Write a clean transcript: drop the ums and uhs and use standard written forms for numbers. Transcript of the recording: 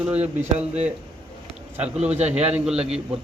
যে বিশাল রে circle officer hearing লাগি।